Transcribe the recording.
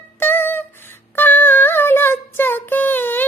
കാലൊച്ച.